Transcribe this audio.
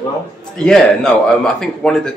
Well? Yeah, no, I think one of the